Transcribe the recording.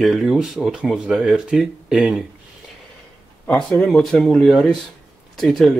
გელიუს 81 N. ასევე მოცემული არის წითელი.